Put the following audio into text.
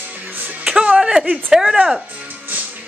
Come on, Eddie, tear it up.